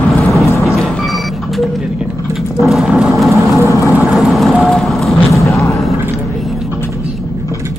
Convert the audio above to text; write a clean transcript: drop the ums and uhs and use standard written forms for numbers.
He's gonna end the game already. He did the game already. Die. He's already game already.